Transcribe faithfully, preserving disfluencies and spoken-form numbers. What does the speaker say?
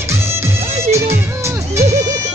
Ay,